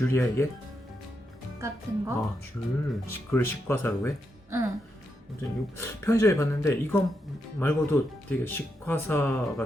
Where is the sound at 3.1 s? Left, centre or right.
Centre.